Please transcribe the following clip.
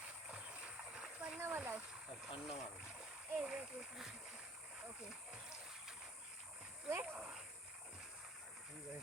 Pannamalai. Pannamalai. Hey, wait, wait, wait. Okay. Wait.